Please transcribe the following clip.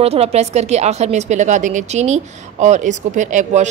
थोड़ा थोड़ा प्रेस करके आखिर में इस पर लगा देंगे चीनी और इसको फिर एग वॉश।